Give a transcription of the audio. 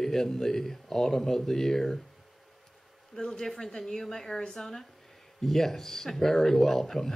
In the autumn of the year. A little different than Yuma, Arizona? Yes, very welcome.